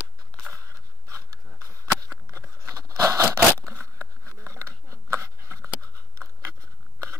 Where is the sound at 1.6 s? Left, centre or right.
Right.